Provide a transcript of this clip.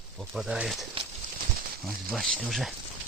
Попадають. Ось бачите, вже.